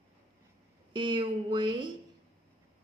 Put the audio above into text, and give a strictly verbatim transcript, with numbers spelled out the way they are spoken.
Yêu quý.